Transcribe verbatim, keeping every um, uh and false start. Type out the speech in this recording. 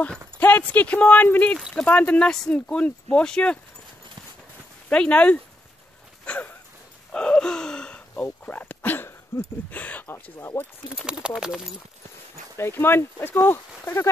Tedski, come on, we need to abandon this and go and wash you. Right now. Oh crap. Archie's like, what seems to be the problem? Right, come on, let's go. Quick, quick, quick.